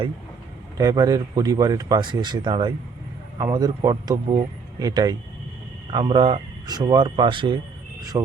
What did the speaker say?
ড্রাইভারের পরিবারের পাশে এসে দাঁড়াই। আমাদের কর্তব্য এটাই, আমরা সবার পাশে।